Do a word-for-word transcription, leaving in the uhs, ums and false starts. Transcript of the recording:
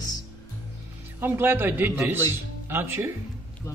I'm glad they did Lovely. This, aren't you?